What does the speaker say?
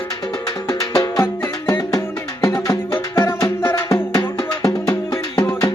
18 ఏళ్ళు నిండిన ప్రతి ఒక్కరమందరము ఓటు హక్కును.